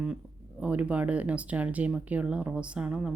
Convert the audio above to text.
ഒരുപാട് നൊസ്റ്റാൾജിയുമൊക്കെയുള്ള റോസാണ്.